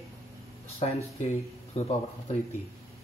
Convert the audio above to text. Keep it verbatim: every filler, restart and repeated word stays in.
Sin t to the power of three t.